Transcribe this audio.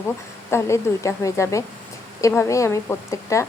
তাহলে দুইটা হয়ে যাবে। এভাবেই আমি প্রত্যেকটা।